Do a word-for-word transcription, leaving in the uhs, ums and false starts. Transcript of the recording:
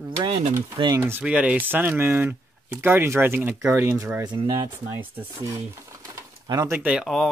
Random things. We got a Sun and Moon, a Guardians Rising, and a Guardians Rising. That's nice to see. I don't think they all